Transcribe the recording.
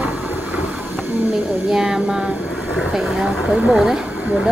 Mình ở nhà mà phải khuấy bột đấy, mùa đông.